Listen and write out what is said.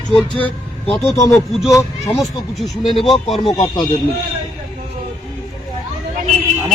চলছে, কততম পুজো, সমস্ত কিছু শুনে নেব কর্মকর্তাদের মুখ থেকে।